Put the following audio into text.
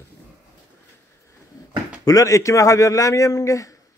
Bular ikki mahal beriladimi yem bunga?